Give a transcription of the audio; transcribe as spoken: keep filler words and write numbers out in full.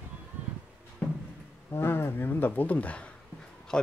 А, мин бында булдым да.